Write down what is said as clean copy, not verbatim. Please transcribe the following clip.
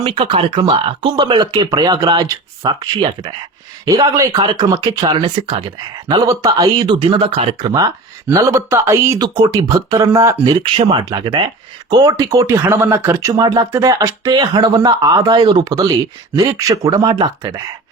ಧಾರ್ಮಿಕ ಕಾರ್ಯಕ್ರಮ ಕುಂಭಮೇಳಕ್ಕೆ ಪ್ರಯಾಗ್ರಾಜ್ ಸಾಕ್ಷಿಯಾಗಿದೆ. ಈಗಾಗಲೇ ಈ ಕಾರ್ಯಕ್ರಮಕ್ಕೆ ಚಾಲನೆ ಸಿಕ್ಕಾಗಿದೆ. 45 ದಿನದ ಕಾರ್ಯಕ್ರಮ, 45 ಕೋಟಿ ಭಕ್ತರನ್ನ ನಿರೀಕ್ಷೆ ಮಾಡಲಾಗಿದೆ. ಕೋಟಿ ಕೋಟಿ ಹಣವನ್ನ ಖರ್ಚು ಮಾಡಲಾಗ್ತಿದೆ. ಅಷ್ಟೇ ಹಣವನ್ನ ಆದಾಯದ ರೂಪದಲ್ಲಿ ನಿರೀಕ್ಷೆ ಕೂಡ ಮಾಡಲಾಗ್ತಿದೆ.